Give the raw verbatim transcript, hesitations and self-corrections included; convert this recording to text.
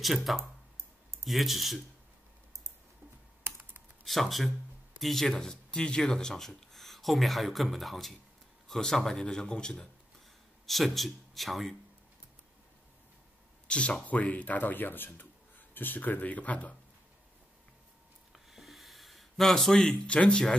震荡也只是上升，低阶段的低阶段的上升，后面还有更猛的行情和上半年的人工智能，甚至强于，至少会达到一样的程度，这是个人的一个判断。那所以整体来。